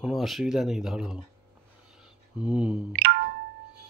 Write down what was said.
কোনো অসুবিধা নেই, ধরো। হুম।